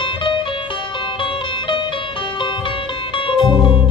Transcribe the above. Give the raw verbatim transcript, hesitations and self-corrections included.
(no speech)